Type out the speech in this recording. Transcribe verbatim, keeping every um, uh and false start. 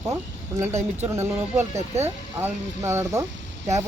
రెండు నెలలు టైం ఇచ్చారు. రెండు నెలల లోపు వాళ్ళు తెస్తే వాళ్ళు మాట్లాడదాం.